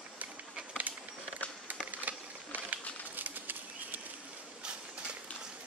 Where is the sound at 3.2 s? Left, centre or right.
Right.